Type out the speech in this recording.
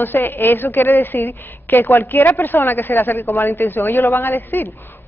Entonces, eso quiere decir que cualquiera persona que se le acerque con mala intención, ellos lo van a decir.